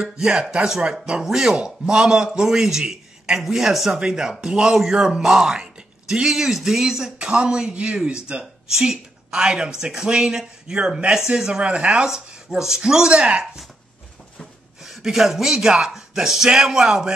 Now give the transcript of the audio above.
Yeah, that's right, the real Mama Luigi. And we have something that'll blow your mind. Do you use these commonly used cheap items to clean your messes around the house? Well, screw that! Because we got the ShamWow,